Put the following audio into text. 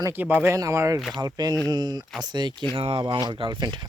অনেকে ভাবেন আমার গার্লফ্রেন্ড আছে কিনা বা আমার গার্লফ্রেন্ড।